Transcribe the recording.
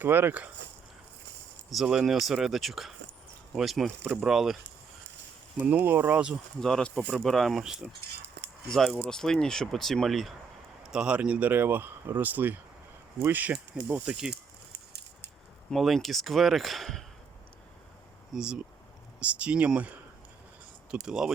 Скверик, зелений осередочок. Ось ми прибрали минулого разу. Зараз поприбираємо зайву рослинність, щоб оці малі та гарні дерева росли вище. І був такий маленький скверик з тінями. Тут і лавочки.